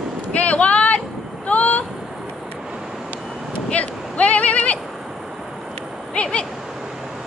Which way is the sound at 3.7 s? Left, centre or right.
Left.